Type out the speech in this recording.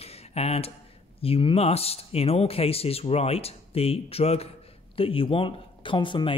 And you must, in all cases, write the drug that you want confirmation.